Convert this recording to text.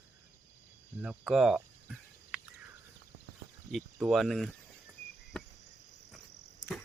แล้วก็ อีกตัวหนึ่ง